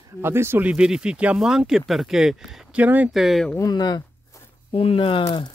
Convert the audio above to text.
Adesso li verifichiamo anche perché chiaramente un